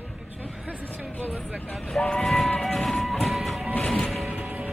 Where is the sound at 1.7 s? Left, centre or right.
Centre.